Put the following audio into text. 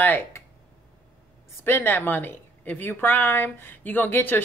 Like, spend that money. If you Prime, you're gonna get your